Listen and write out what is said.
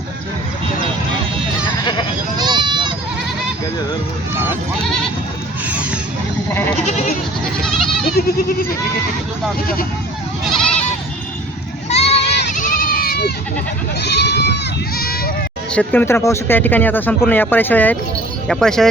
शेतकरी मित्रांनो, पाहू शकता या ठिकाणी आता संपूर्ण व्यापारी शेळ्या आहेत. व्यापारी शेळ्या.